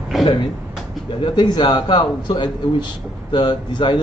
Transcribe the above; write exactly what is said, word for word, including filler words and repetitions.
You know what I mean? Yeah, there are things that are kind of, so and which the designer.